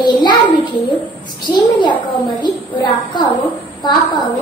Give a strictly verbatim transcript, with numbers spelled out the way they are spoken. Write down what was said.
எல்லார் வீட்லயும் ஸ்ரீமதி அக்கா மாதிரி ஒரு அக்காவும் பாப்பாவும்.